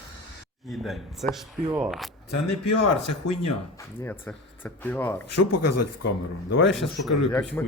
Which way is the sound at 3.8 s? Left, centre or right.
Centre.